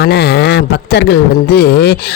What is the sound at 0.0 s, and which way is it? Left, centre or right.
Speech, left.